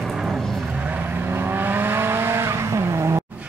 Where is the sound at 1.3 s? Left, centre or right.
Right.